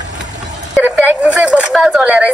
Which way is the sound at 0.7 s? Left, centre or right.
Centre.